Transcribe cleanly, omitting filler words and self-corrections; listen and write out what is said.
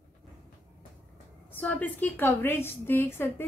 सो आप इसकी कवरेज देख सकते हैं।